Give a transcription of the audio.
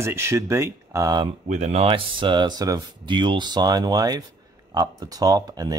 As it should be, with a nice sort of dual sine wave up the top and